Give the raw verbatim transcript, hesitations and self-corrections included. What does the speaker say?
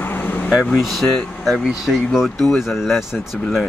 Every shit, every shit you go through is a lesson to be learned.